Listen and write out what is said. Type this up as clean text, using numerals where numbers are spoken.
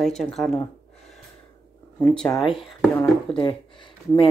Aici în cană un ceai. Eu l-am făcut de